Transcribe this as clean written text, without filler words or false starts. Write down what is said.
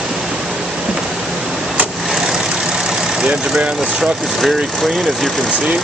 The engine bay on this truck is very clean, as you can see.